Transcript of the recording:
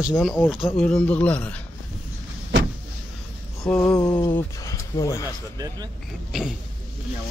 Mashinani orqa o'rindiqlari. Xo'p, mana.